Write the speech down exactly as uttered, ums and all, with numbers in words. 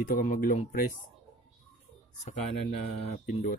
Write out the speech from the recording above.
Dito ka mag long press sa kanan na pindot.